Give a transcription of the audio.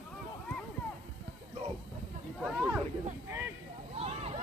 No. You probably gotta get it.